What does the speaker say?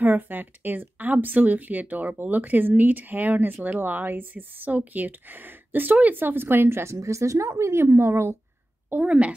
Purrfect is absolutely adorable. Look at his neat hair and his little eyes. He's so cute. The story itself is quite interesting because there's not really a moral or a message.